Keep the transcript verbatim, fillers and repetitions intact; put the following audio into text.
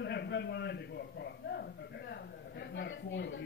Have red lines that go across. No. Okay. No, no. Okay, it's not a coil.